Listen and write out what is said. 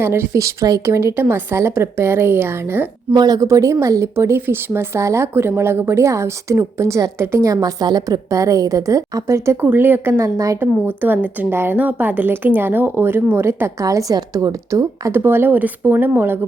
ഞാനൊരു ഫിഷ് ഫ്രൈക്ക് വേണ്ടിയിട്ട് മസാല പ്രിപ്പയർ ചെയ്യുകയാണ്. മുളക് പൊടി, മല്ലിപ്പൊടി, ഫിഷ് മസാല, കുരുമുളക് പൊടി, ആവശ്യത്തിന് ഉപ്പും ചേർത്തിട്ട് ഞാൻ മസാല പ്രിപ്പയർ ചെയ്തത്. അപ്പോഴത്തേക്ക് ഉള്ളിയൊക്കെ നന്നായിട്ട് മൂത്ത് വന്നിട്ടുണ്ടായിരുന്നു. അപ്പോൾ അതിലേക്ക് ഞാൻ ഒരു മുറി തക്കാളി ചേർത്ത് കൊടുത്തു. അതുപോലെ ഒരു സ്പൂണ് മുളക്